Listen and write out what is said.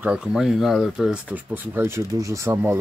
Kalkomanii, no ale to jest też, posłuchajcie, duży samolot.